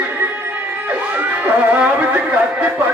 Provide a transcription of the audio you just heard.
আমি যে কাঁদতে।